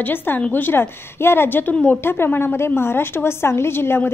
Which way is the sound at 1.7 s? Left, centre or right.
Centre.